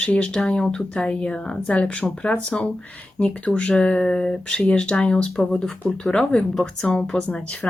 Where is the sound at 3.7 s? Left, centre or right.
Centre.